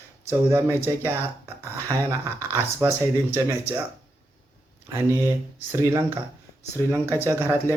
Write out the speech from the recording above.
14 match आहे की आहे ना आसपास आहे त्यांच्या मॅचा. आणि श्रीलंकाच्या घरातल्या.